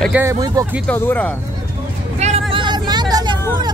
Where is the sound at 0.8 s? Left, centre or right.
Centre.